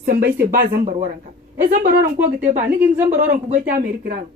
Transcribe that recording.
Samba ay se ba 20,000. 20,000 wo ga te ba, ni ga hin 20,000 goy te Amérique ra no?